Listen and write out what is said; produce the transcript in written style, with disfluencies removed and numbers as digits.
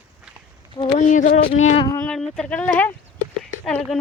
તો થોડોક ને હંગણ મિત્ર કરી લે હે. તાર લગન.